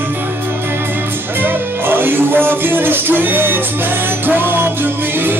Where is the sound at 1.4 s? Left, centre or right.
Right.